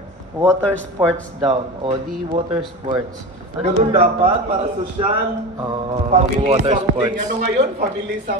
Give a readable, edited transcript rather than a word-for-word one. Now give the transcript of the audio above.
Water sports daw. O, di water sports. Ano? Ganun dapat para social. Oo, Family water something. sports. Ano ngayon? Family something.